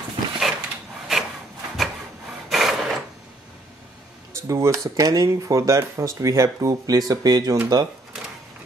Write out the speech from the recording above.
Let's do a scanning. For that, first we have to place a page on the